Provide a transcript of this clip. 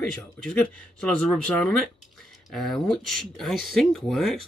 Pretty sharp, which is good. Still has the rub sign on it, which I think works.